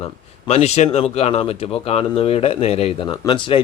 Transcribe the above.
മനുഷ്യൻ നമുക്ക് കാണാൻ പറ്റും, അപ്പോൾ കാണുന്നവയുടെ നേരെ എഴുതണം. മനസ്സിലായി?